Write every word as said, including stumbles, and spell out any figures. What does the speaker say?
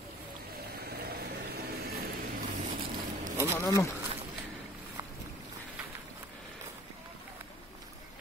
Aman aman.